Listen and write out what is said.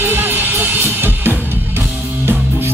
Už.